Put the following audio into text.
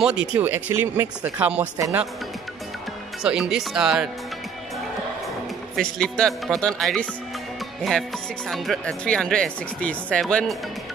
More detail actually makes the car more stand up. So in this facelifted Proton Iriz, we have 367